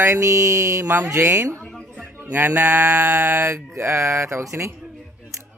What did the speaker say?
Ni Ma'am Jane nga nag tawag sini.